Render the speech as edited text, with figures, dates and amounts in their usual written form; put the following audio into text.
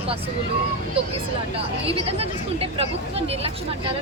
పశువులు తొక్కిసలాట, ఈ విధంగా చూసుకుంటే ప్రభుత్వ నిర్లక్ష్యం అంటారా?